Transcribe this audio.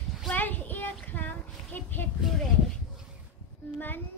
Gwell i'r clown, hip hip hooray.